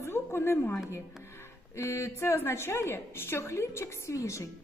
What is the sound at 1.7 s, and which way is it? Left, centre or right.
A woman's voice, left.